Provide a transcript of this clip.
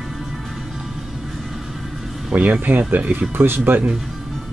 When you're in Panther, if you push button